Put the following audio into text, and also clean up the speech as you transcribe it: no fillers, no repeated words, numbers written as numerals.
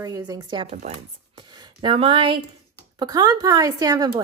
We're using Stampin' Blends. Now my pecan pie Stampin' Blend.